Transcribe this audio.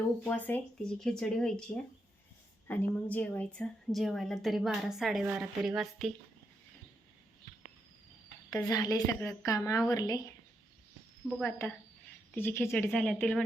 उपवास आहे, तिची खिचडी व्हायची आहे आणि मग जेवायचं. जेवायला तरी 12 साडेबारा तरी वाजते. तर झाले सगळं काम आवरले. बघू आता तिची खिचडी झाल्या तिला.